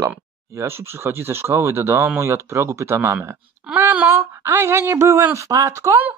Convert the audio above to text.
Jasiu przychodzi ze szkoły do domu i od progu pyta mamę. Mamo, a ja nie byłem wpadką?